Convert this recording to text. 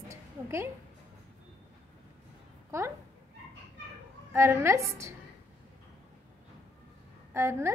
Okay, कौन? Ernst.